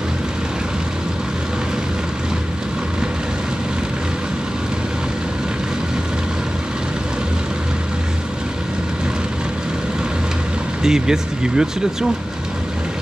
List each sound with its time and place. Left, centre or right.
10.8 s speech: centre